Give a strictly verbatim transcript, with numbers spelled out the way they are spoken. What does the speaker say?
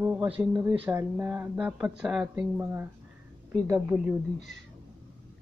Advocacy ni Rizal na dapat sa ating mga P W Ds.